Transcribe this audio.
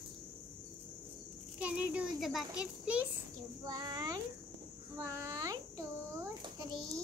Can you do the bucket, please? 1, 1, 2, 3.